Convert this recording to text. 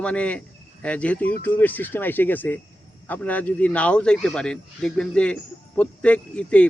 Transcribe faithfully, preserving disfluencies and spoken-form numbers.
মানে যেহেতু ইউটিউবের সিস্টেম এসে গেছে, আপনারা যদি নাও যাইতে পারেন, দেখবেন যে প্রত্যেক ইতে।